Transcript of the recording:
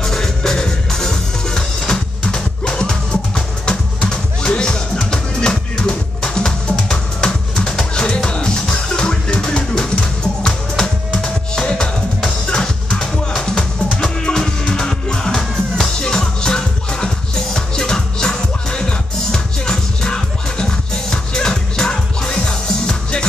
Chega. Chega. Chega. Chega. Chega. Chega. Chega. Chega. Chega. Chega. Chega. Chega. Chega. Chega.